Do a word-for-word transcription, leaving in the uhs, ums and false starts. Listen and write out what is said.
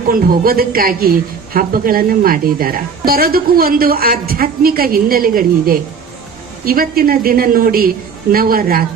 ಕೊಂಡು ಹೋಗೋದಕ್ಕಾಗಿ ಹಬ್ಬಗಳನ್ನು ಮಾಡಿದಾರ. ಬರೋದಕ್ಕೂ ಒಂದು ಆಧ್ಯಾತ್ಮಿಕ ಹಿನ್ನೆಲೆಗಳಿದೆ. ಇವತ್ತಿನ ದಿನ ನೋಡಿ, ನವರಾತ್ರಿ.